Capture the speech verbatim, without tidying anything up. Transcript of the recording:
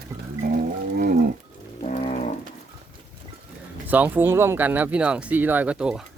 สองฝูงร่วมกันนะครับพี่น้องสี่ร้อยกว่าตัว